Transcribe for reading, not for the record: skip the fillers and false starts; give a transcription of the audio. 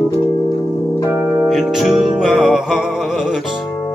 Into our hearts.